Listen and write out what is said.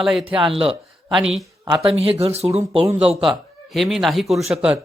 मला येथे आणलं आणि आता मी हे घर सोडून पळून जाऊ का? हे मी नाही करू शकत.